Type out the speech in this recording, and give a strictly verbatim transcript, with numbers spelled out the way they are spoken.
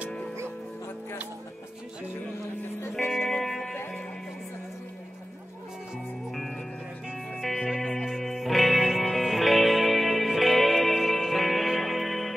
(no speech)